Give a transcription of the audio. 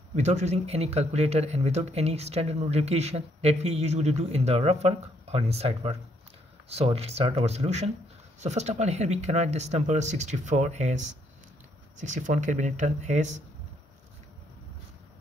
without using any calculator and without any standard multiplication that we usually do in the rough work or in site work. So let's start our solution. So first of all, here we can write this number 64 as 64 can be written as